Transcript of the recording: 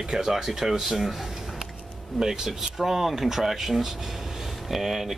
Because oxytocin makes it strong contractions, and it